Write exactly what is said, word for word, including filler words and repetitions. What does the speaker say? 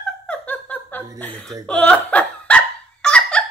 You need to take that.